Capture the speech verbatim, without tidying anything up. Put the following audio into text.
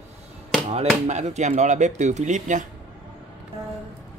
Đó, lên mã giúp cho em đó là bếp từ Philips nhá.